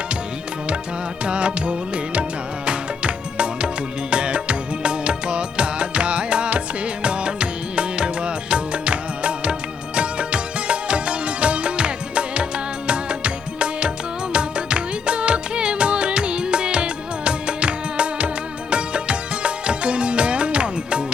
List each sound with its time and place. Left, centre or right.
1.2 s music: right